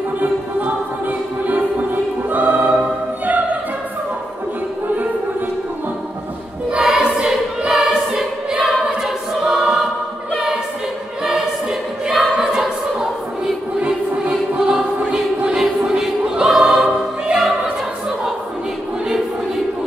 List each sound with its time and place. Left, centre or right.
0.2 s music: right
6.9 s choir: centre
12.2 s choir: centre
13.7 s music: right
14.3 s choir: centre